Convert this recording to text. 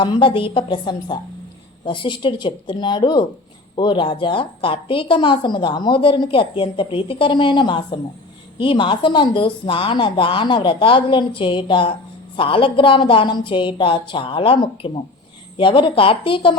స్తంభదీప ప్రశంస. వశిష్ఠుడు చెప్తున్నాడు, ఓ రాజా, కార్తీక మాసము దామోదరునికి అత్యంత ప్రీతికరమైన మాసము. ఈ మాసమందు స్నాన దాన వ్రతాదులను చేయుట, సాలగ్రామ దానం చేయుట చాలా ముఖ్యము. ఎవరు కార్తీక